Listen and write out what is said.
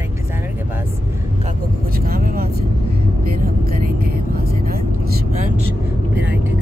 एक डिज़ाइनर के पास, काको को कुछ काम है वहाँ से, फिर हम करेंगे वहाँ से लंच, फिर आएंगे।